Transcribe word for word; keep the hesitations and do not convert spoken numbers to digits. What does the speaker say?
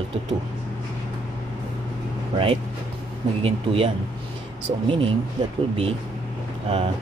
To two. Right? Magiging two yan. So, meaning that will be uh,